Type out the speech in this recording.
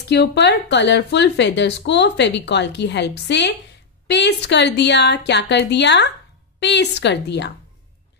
इसके ऊपर colourful feathers को फेविकॉल की हेल्प से पेस्ट कर दिया। क्या कर दिया? पेस्ट कर दिया।